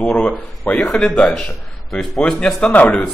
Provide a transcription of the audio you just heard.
Здорово, поехали дальше. То есть поезд не останавливается.